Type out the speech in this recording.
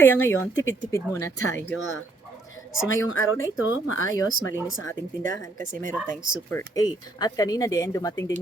Kaya ngayon, tipid-tipid muna tayo. So ngayong araw na ito, maayos, malinis ang ating tindahan kasi mayroon tayong Super A. At kanina din, dumating din.